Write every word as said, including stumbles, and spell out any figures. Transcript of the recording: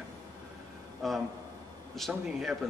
Um, something happened.